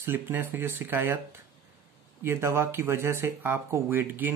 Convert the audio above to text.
Sleepiness की शिकायत, ये दवा की वजह से आपको वेट गेन।